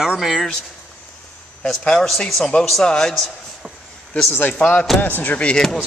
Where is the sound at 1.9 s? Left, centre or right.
Centre.